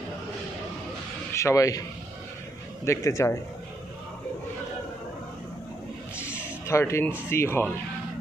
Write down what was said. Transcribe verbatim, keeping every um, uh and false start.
সবাই দেখতে চায়। থার্টিন সি হল।